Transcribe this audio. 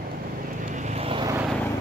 (no speech)